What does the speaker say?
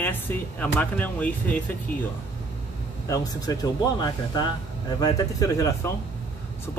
A máquina é um Acer, esse aqui, ó. É um 571, boa máquina, tá? Vai até a terceira geração.